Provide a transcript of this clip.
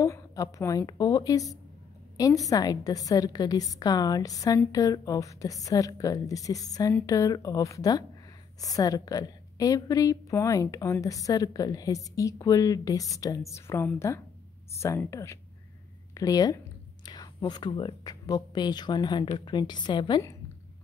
A point O is inside the circle is called center of the circle. This is center of the circle. Every point on the circle has equal distance from the center. Clear? Move toward book page 127.